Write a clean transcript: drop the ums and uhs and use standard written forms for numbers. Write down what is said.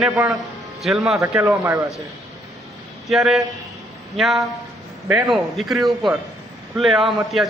પણ જેલમાં ધકેલવામાં આવ્યા છે. ત્યારે ત્યાં બહેનો, દીકરીઓ ઉપર ખુલ્લેઆમ અત્યાચાર.